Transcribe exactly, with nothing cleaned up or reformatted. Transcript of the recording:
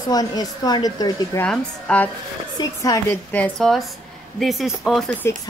This one is two hundred thirty grams at six hundred pesos. This is also six